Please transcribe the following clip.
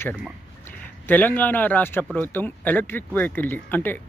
శర్మ. తెలంగాణ రాష్ట్ర ప్రభుత్వం ఎలక్ట్రిక్ వెహికల్ని అంటే